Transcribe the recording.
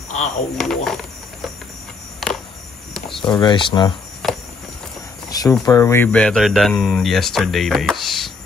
Ow. So guys, no, super way better than yesterday days.